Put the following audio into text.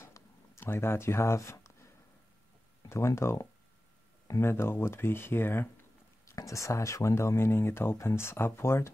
Like that, you have the window middle would be here. It's a sash window, meaning it opens upward.